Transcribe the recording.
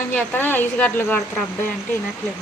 ఏం చేస్తారా, ఐస్ గడ్డలు కొడతారు అబ్బాయి అంటే వినట్లేదు.